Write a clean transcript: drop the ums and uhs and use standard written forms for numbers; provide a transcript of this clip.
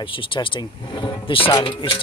It's just testing this side. It's